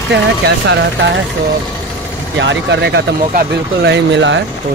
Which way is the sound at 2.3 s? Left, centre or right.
Right.